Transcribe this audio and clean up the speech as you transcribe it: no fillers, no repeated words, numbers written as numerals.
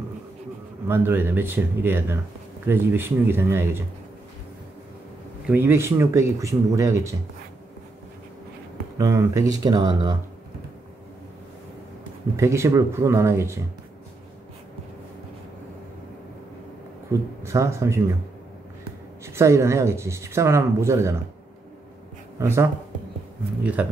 만들어야 돼? 며칠 이래야 되나? 그래야지 216이 되냐 이거지. 그럼 216 빼기 96을 해야겠지. 그러면 120개 나와 안 나와? 120을 9로 나눠야겠지. 9, 4, 36. 14일은 해야겠지. 13을 하면 모자라잖아. 알았어? 이게 답.